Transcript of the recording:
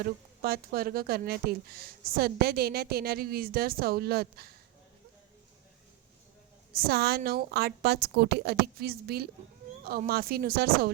स्वरूपात वर्ग करण्यात येईल. सध्या देण्यात येणारी वीजदर सवलत 6985 कोटी अधिक वीज बिल माफीनुसार सवलत.